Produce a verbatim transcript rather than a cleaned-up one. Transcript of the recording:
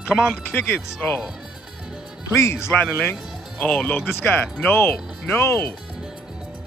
Come on, the tickets. Oh, please, Lightning Link. Oh, Lord, this guy. No, no.